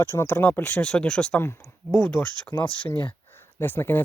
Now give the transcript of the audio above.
Бачу, на Тернопільщині сьогодні щось там був дощик, у нас ще ні. Десь на кінець.